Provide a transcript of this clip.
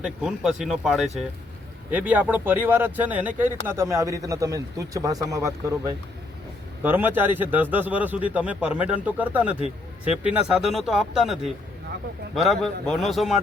ખૂન પસીનો પાડે છે, એ બી આપણો પરિવાર જ છે ને. એને કઈ રીતના તમે આવી રીતના તમે તુચ્છ ભાષામાં વાત કરો ભાઈ? કર્મચારી છે, 10-10 વર્ષ સુધી તમે પરમેનન્ટ તો કરતા નથી, સેફટીના સાધનો તો આપતા નથી, બરાબર? બોનસો માટે.